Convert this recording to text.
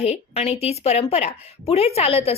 आहे आणि तीच परंपरा पुढे चालत.